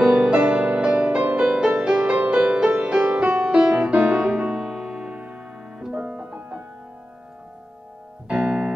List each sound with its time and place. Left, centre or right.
0.0 s music: right
3.9 s piano: right
5.9 s music: centre
8.3 s piano: centre